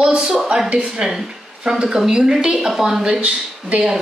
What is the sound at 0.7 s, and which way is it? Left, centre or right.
Speech, right.